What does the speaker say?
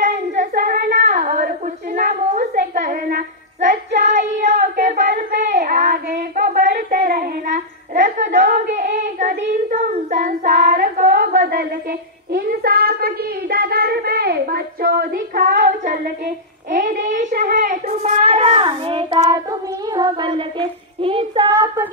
रंज सहना और कुछ न मुंह से कहना, सच्चाइयों के बल पे आगे को बढ़ते रहना। रख दोगे एक दिन तुम संसार को बदल के, इंसाफ की डगर पे बच्चों दिखाओ चल के। ए देश है तुम्हारा, नेता तुम ही हो कल के, इंसाफ।